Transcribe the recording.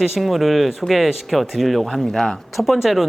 식물을 소개시켜 드리려고 합니다. 첫 번째로.